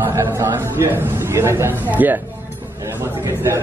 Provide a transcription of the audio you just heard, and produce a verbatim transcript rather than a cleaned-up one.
At a time? Yeah. You get that? Yeah. And then once it gets down.